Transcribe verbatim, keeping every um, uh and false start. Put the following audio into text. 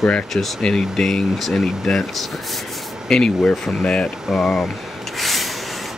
Scratches, any dings, any dents anywhere from that. Um,